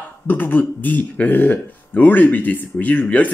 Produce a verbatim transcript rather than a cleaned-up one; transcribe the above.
ブブブ、D、えー、ノレビです。